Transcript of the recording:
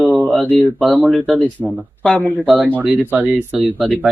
అది 13 లీటర్లు ఇస్తుంది అన్న. 13 లీటర్లు. 13, ఇది 10 ఇస్తుంది, 10.